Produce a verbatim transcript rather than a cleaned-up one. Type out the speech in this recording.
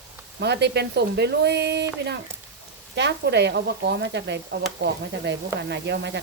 มันก็ติเป็นสุ่มไปลุยพี่น้อง จ้าผู้ใดเอาบะกอมาจากใดเอาบะกอกมาจากใดพวกกันนะเยอะมาจาก